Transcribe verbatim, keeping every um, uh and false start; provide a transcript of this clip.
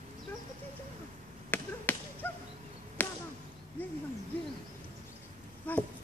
Brava Ciccia! Brava Ciccia! Brava! Vieni, vai, vieni! Vai!